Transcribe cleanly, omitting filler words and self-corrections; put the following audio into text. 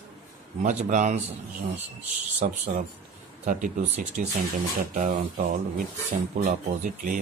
Much branched subshrub 30 to 60 cm tall with simple opposite leaf.